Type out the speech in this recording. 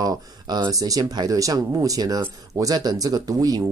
谁先排队。像目前呢，我在等这个独影。